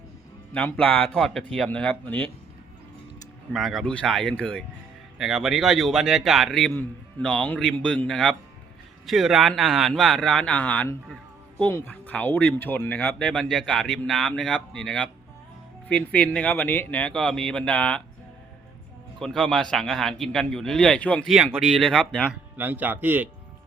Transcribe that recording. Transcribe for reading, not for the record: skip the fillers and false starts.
น้ำปลาทอดกระเทียมนะครับวันนี้ มากับลูกชายเช่นเคย นะครับ วันนี้ก็อยู่บรรยากาศริมหนองริมบึงนะครับ ชื่อร้านอาหารว่าร้านอาหาร กุ้งเขาริมชนนะครับ ได้บรรยากาศริมน้ำนะครับนี่นะครับ ฟินๆนะครับ วันนี้นะก็มีบรรดา คนเข้ามาสั่งอาหารกินกันอยู่เรื่อยๆช่วงเที่ยงพอดีเลยครับนะหลังจากที่